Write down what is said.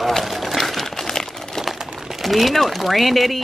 Do you know what brand that